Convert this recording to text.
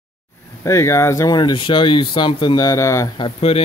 Hey guys, I wanted to show you something that I put